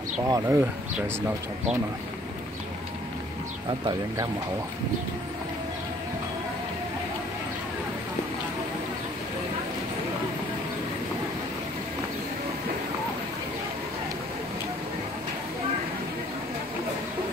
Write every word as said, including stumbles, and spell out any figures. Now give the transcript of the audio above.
Bỏ nữa, Fresno cho bỏ nó. Ở tại những cái mẫu.